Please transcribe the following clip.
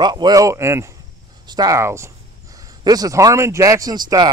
Rotwell and Stiles. This is Harmon Jackson Stiles.